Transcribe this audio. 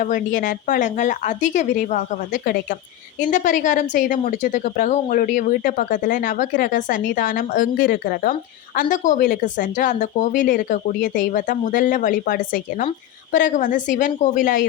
வேண்டிய நற்பலங்கள் அதிக விரைவாக வந்து கிடைக்கும். இந்த பரிகாரம் செய்து முடிச்சதுக்கு பிறகு உங்களுடைய வீட்டு பக்கத்தில் நவகிரக சன்னிதானம் எங்கு இருக்கிறதோ அந்த கோவிலுக்கு சென்று அந்த கோவிலில் இருக்கக்கூடிய தெய்வத்தை முதல்ல வழிபாடு செய்யணும். பிறகு வந்து சிவன் கோவிலாக.